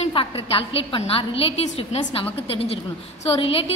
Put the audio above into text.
Factor calculate பண்ணால் relative stiffness நமக்கு தெரிஞ்சிருக்கணும். So relative